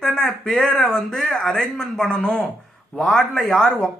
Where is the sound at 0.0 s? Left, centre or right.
Centre.